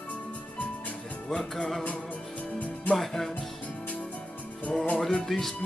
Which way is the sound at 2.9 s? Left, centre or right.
Centre.